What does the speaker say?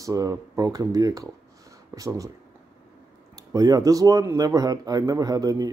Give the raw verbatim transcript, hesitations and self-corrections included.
A broken vehicle or something. But yeah, this one never had, I never had any.